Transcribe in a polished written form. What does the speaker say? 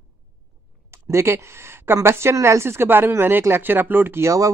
देखें, combustion analysis के बारे में मैंने एक लेक्चर अपलोड किया हुआ।